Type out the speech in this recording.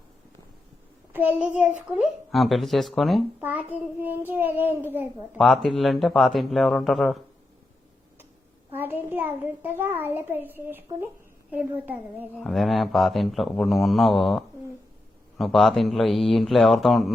పెళ్లి చేసుకుని. పెళ్లి చేసుకొని పాత ఇంటి నుంచి వేరే ఇంటికి వెళ్ళిపోతారు. పాత ఇల్లు అంటే పాత ఇంట్లో ఎవరు ఉంటారు? పాత ఇంట్లో ఎవరు ఉంటారో వాళ్ళే పెళ్లి చేసుకుని వెళ్ళిపోతారు వేరే. అదేనే, పాత ఇంట్లో ఇప్పుడు నువ్వు ఉన్నావు. నువ్వు పాత ఇంట్లో, ఈ ఇంట్లో ఎవరితో?